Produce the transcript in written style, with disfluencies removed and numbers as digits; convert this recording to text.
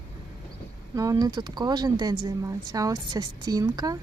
Ну, вони тут кожен день займаються. А ось ця стінка.